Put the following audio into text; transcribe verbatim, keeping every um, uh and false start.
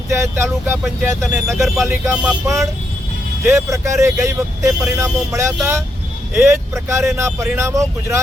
પંચાયત, તાલુકા પંચાયત અને નગરપાલિકામાં પણ જે પ્રકારે ગઈ વખતે પરિણામો મળ્યા હતા, એ જ પ્રકારેના પરિણામો ગુજરાત.